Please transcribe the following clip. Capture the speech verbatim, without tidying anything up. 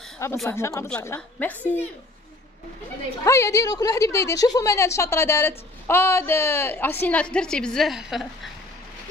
ونفهمكم ان شاء الله. ميرسي. هيا ديروا، كل واحد يبدا يدير. شوفوا منال شاطرة دارت. آه اسينا درتي بزاف.